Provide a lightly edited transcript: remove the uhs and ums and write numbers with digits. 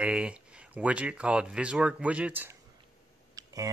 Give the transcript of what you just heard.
A widget called VisWork widget.